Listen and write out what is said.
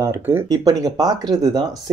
இருக்குது. இப்போ நீங்கள் பார்க்குறது தான்.